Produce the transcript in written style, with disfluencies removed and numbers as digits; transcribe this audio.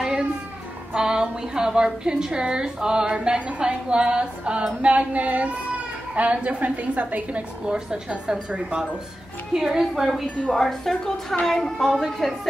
We have our pinchers, our magnifying glass, magnets, and different things that they can explore, such as sensory bottles. Here is where we do our circle time. All the kids